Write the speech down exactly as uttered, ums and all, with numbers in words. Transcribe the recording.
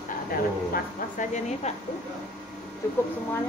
Ada Oh. pas-pas saja nih, Pak. Cukup semuanya.